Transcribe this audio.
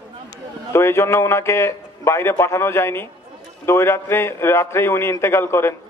তো এই জন্য ওনাকে বাইরে পাঠানো যায়নি। তো ওই রাত্রেই উনি ইন্তেকাল করেন।